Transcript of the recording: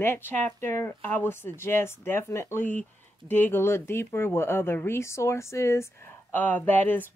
That chapter, I would suggest definitely dig a little deeper with other resources. That is